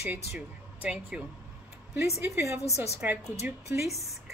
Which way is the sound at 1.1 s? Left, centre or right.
Centre.